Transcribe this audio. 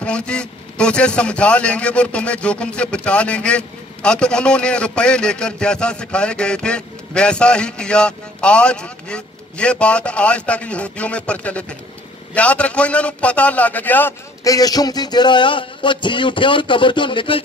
पहुंची तो उसे समझा लेंगे और तुम्हें जोखिम से बचा लेंगे। अतः उन्होंने रुपए लेकर जैसा सिखाए गए थे वैसा ही किया। आज ये बात आज तक यहूदियों में प्रचलित है। याद रखो, इन्हों पता लग गया कि यीशु मसीह जेड़ा आ वो जी उठिया और कब्र चों निकल।